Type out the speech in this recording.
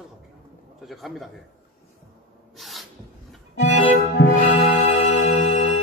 자, 이제 갑니다. 예.